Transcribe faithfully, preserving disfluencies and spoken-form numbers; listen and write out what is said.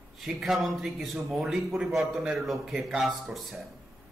শিক্ষামন্ত্রী কিছু মৌলিক পরিবর্তনের লক্ষ্যে কাজ করছেন।